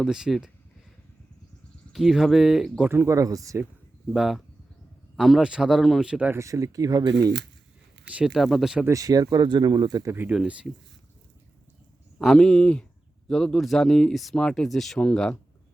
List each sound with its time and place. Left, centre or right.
0.1 s speech: centre
1.9 s speech: centre
3.1 s speech: right
4.1 s speech: centre
5.4 s speech: centre
6.3 s speech: right
8.1 s speech: centre
8.9 s speech: right
10.3 s speech: centre
12.2 s speech: centre